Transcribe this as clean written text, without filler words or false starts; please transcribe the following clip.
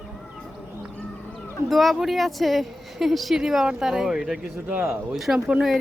দোয়া বুড়ি আছে সিঁড়ি বাবার তারে। এটা কিছুটা ওই সম্পূর্ণ।